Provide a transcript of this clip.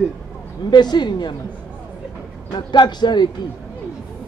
Mbesili nyama. Macaque sans recul.